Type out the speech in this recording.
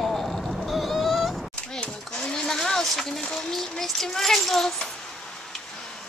Wait, we're going in the house. We're gonna go meet Mr. Marbles.